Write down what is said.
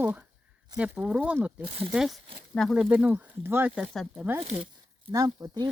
Не поворонути, десь на глибину 20 см нам потрібно.